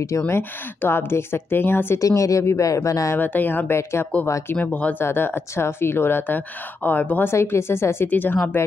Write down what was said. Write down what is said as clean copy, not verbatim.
Video में, तो आप देख सकते हैं यहाँ सिटिंग एरिया भी बनाया हुआ था। यहाँ बैठ के आपको वाकई में बहुत ज़्यादा अच्छा फील हो रहा था और बहुत सारी प्लेसेस ऐसी थी जहाँ बैठ।